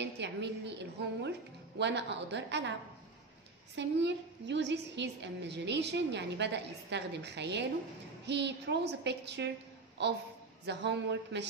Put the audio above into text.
تعمل لي ال homework وأنا أقدر العب. سمير uses his imagination، يعني بدأ يستخدم خياله. He draws a picture of the homework machine.